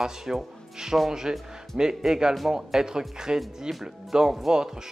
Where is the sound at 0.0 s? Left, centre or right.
Centre.